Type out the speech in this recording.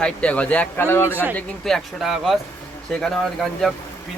60 টাকা গজ। এক কালার অর্গানজা কিন্তু 100 টাকা গজ, সেখানে অর্গানজা।